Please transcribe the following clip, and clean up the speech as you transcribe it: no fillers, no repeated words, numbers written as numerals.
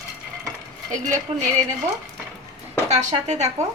এগুলো একটু নেড়ে নেব। তার সাথে দেখো।